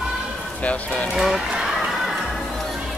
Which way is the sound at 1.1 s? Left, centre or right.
Centre.